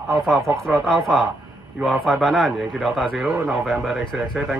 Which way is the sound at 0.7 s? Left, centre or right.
Centre.